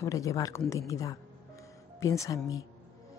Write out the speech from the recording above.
Sobrellevar con dignidad. Piensa en mí.